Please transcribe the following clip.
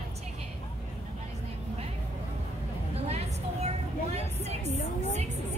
Ticket. Nobody's name on the back. The last four, 1660.